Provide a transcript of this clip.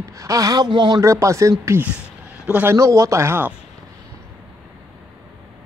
I have 100% peace because I know what I have.